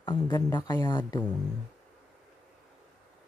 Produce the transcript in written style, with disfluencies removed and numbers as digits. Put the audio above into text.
Ang ganda kaya doon.